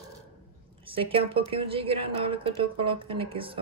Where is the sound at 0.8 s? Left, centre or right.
Centre.